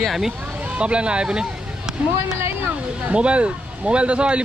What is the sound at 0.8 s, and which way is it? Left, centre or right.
Speech, right.